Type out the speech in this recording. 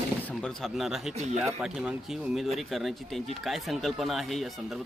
संपर्क साधणार आहे की या पाठीमागची उमेदवारी करण्याची त्यांची काय संकल्पना आहे या संदर्भात.